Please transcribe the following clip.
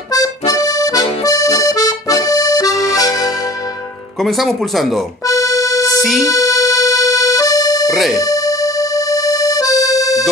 Comenzamos pulsando Si, Re, Do.